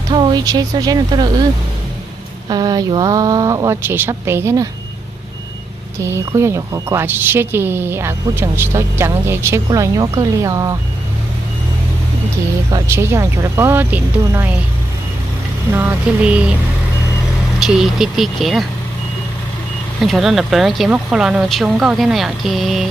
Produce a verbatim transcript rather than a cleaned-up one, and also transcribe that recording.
Thôi chế số chế nó tôi là ư ờ vừa qua chế sắp bể thế nè thì cô nhỏ nhỏ quả chế thì à cô chẳng chỉ tôi chẳng thì chế cô là nhỏ cái liò thì có chế cho cho nó bó tiền tu này nó thì li chỉ tí tí kế nè anh cho nó nập nó chế mất khó là nó chỉ không cao thế này thì.